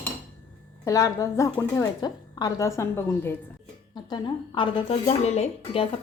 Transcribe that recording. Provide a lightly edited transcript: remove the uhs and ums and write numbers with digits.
त्याला अर्धा तास झाकून ठेवायचं, अर्धा तासान बघून घ्यायचं. आता ना अर्धा तास झालेलं आहे, गॅस.